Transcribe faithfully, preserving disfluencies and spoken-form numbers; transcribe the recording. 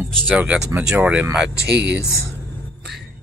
Still got the majority of my teeth.